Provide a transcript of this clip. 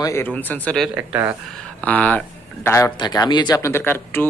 এই রুম সেন্সরের একটা ডায়োড থাকে। আমি এই যে আপনাদেরকে আর একটু